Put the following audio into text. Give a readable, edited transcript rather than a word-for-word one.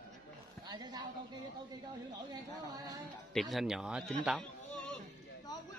Điểm Thanh nhỏ 9-8.